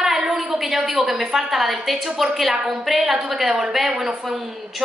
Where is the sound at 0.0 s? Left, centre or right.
Centre.